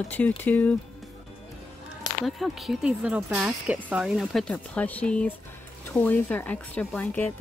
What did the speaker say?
Tutu. Look how cute these little baskets are. You know, put their plushies, toys, or extra blanket.